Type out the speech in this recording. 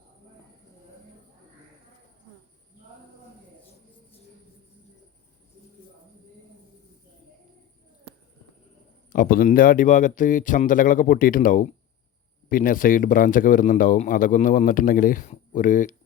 അപ്പോൾ ഇതിന്റെ അടിഭാഗത്ത് ചന്തലകളൊക്കെ പൊട്ടിയിട്ടുണ്ടാവും. പിന്നെ സൈഡ് ബ്രാഞ്ചൊക്കെ വരുന്നുണ്ടാവും. അതൊക്കെ ഒന്ന് വന്നിട്ടുണ്ടെങ്കിൽ ഒരു